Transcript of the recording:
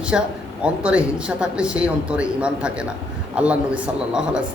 অন্তরে হিংসা থাকলে সেই অন্তরে ঈমান থাকে না। আল্লাহ নবী সাল্লাল্লাহু আলাইহি।